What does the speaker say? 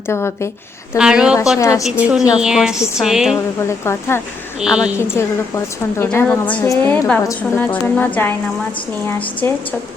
হবে। তো আরো কত কিছু নিয়ে আসছে। হবে বলে কথা। আমার কিন্তু এগুলো পছন্দ না এবং আমার হাজবেন্ডও পছন্দ করে না। জায়নামাজ নিয়ে আসছে ছোট্ট।